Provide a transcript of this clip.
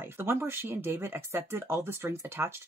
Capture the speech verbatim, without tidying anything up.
The one where she and David accepted all the strings attached.